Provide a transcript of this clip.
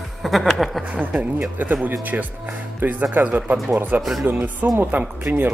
Нет, это будет честно. То есть, заказывая подбор за определенную сумму, там, к примеру,